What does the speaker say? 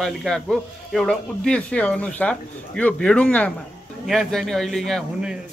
पालिकाको एउटा उद्देश्य अनुसार यो भेडुङ्गामा यहाँ चाहिँ नि अहिले यहाँ हुने।